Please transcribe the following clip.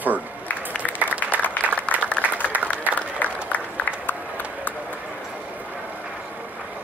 Ford.